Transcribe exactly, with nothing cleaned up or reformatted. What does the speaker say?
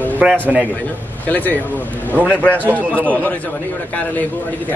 प्रयास भने कि होइन, त्यसलाई चाहिँ अब रोक्ने प्रयास कस्तो हुन्छ म रहेछ भने एउटा कार्यालयको अलिकति।